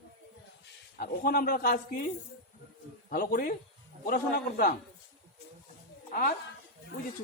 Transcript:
আর ওখানে আমরা কাজ কি, ভালো করে পড়াশোনা করতাম। আর ওই যে।